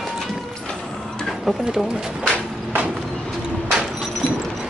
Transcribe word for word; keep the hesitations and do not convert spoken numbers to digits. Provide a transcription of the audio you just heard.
Open the door.